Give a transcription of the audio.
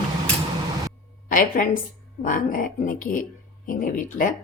Hi friends, வாங்க இன்றைக்கி எங்கள் வீட்டில்.